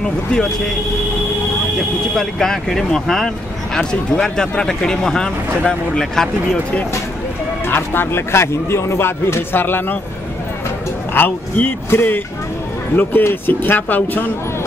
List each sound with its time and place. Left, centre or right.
0.0 s speech: centre
1.8 s speech: centre
7.6 s speech: left
11.1 s speech: left